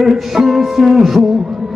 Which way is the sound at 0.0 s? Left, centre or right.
Centre.